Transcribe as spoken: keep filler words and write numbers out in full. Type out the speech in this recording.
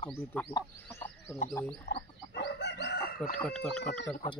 अभी देखिए, देखिए cut cut cut cut cut cut.